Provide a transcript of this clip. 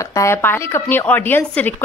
सकता है। पायलिक अपनी ऑडियंस से।